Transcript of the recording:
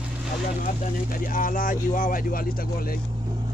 Allah no addani en kadi aalaaji waawayɗi wallitagol en.